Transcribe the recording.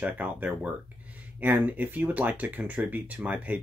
Check out their work. And if you would like to contribute to my